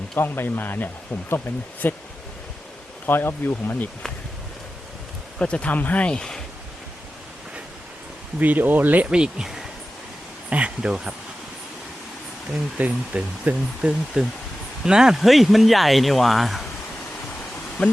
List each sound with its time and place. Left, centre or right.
0.2 s speech: left
3.1 s speech: left
5.4 s speech: centre
8.4 s speech: right
12.7 s speech: centre
17.8 s speech: centre